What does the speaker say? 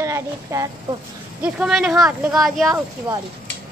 Ready, set, go. जिसको मैंने हाथ लगा दिया उसकी बारी।